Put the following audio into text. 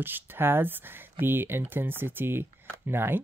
Which has the intensity 9.